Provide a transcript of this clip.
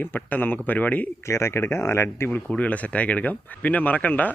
പെട്ടെന്ന് നമുക്ക് പരിപാടി ക്ലിയർ ആക്കി എടുക്കാം. നല്ല അടിപൊളി കൂടുകളെ സെറ്റാക്കി എടുക്കാം. പിന്നെ മറക്കണ്ട,